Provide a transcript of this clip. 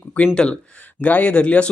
Quintal ग्राह्य धरली असून.